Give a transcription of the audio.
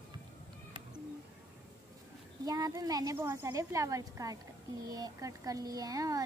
यहाँ पे मैंने बहुत सारे फ्लावर्स कट कर लिए हैं और।